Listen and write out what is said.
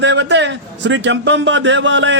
ದೇವತೆ ಶ್ರೀ ಕೆಂಪಂಬ ದೇವಾಲಯ.